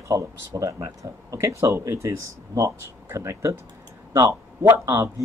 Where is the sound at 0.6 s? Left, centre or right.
Right.